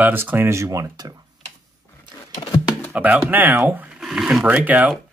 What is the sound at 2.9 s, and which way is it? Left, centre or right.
Speech, right.